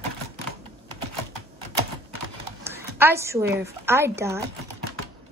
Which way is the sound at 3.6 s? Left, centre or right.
Centre.